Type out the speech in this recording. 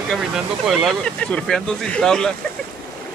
Caminando por el lago, surfeando sin tabla.